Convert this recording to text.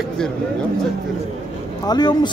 Tek veririm ya, tek veririm. Alıyor musun?